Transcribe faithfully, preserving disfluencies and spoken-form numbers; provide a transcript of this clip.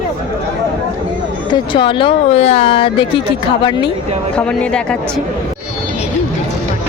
তো চলো দেখি কি খাবার নিই, খাবার নিয়ে দেখাচ্ছি।